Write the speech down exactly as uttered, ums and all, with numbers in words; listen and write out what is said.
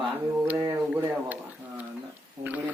आम्ही उघडे उघडे आहे बाबा. हा, ना, उघडे.